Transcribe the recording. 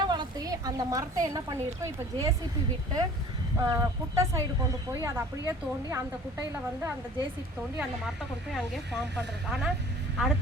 வளர்த்தி அந்த மரத்தை என்ன பண்ணியிருக்கோம், இப்போ ஜேசிபி விட்டு குட்டை சைடு கொண்டு போய் அதை அப்படியே தோண்டி அந்த குட்டையில் வந்து அந்த ஜேசிபி தோண்டி அந்த மரத்தை கொண்டு போய் அங்கேயே ஃபார்ம் பண்ணுறது. ஆனால் அடுத்த